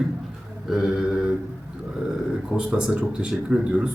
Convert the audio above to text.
Kostas'a çok teşekkür ediyoruz.